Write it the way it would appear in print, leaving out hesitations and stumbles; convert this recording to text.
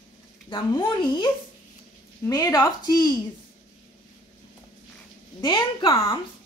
The moon is made of cheese. Then comes